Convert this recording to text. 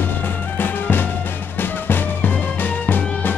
(no speech)